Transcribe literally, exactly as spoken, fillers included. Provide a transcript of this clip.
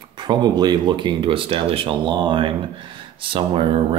Probably looking to establish a line somewhere around.